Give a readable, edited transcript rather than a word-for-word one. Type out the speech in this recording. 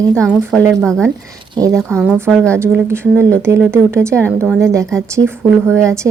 কিন্তু আঙুর ফলের বাগান। এই দেখো আঙুর ফল গাছগুলো কি সুন্দর লতিয়ে লতিয়ে উঠেছে। আর আমি তোমাদের দেখাচ্ছি ফুল হয়ে আছে।